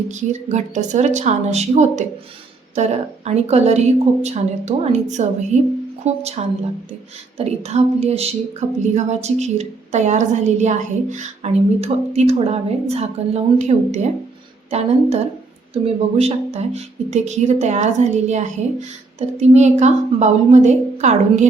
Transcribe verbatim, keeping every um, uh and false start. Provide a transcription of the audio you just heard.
खीर घट्टसर छान अशी होते. तर आणि कलरही खूप छान येतो आणि चवही खूप छान लागते. तर इथं आपली अशी खपली गव्हाची खीर तयार झालेली आहे आणि मी थो ती थोडा वेळ झाकण लावून ठेवते. त्यानंतर तुम्ही बघू शकताय, इथे खीर तयार झालेली आहे. तर ती मी एका बाउलमध्ये काढून घेणार.